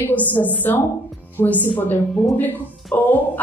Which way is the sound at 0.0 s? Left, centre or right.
Left.